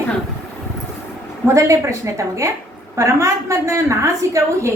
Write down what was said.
ಮೊದಲನೇ ಪ್ರಶ್ನೆ ತಮಗೆ, ಪರಮಾತ್ಮನ ನಾಸಿಕವು ಹೇಗೆ?